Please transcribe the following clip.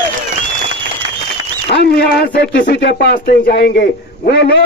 हम यहाँ से किसी के पास नहीं जाएंगे। वो लोग।